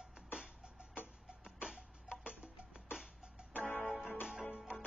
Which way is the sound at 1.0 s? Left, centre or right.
Left.